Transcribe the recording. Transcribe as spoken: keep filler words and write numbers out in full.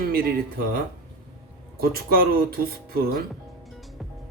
밀리리터, 고춧가루 두 스푼.